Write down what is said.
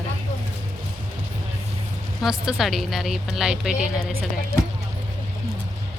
मस्त साडी येणार आहे ही पण, लाईट वेट येणार आहे सगळ्या.